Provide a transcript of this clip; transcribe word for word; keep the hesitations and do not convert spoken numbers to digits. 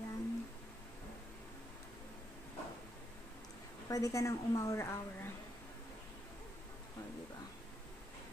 Yan. Pwede ka nang umaura-aura. O, diba?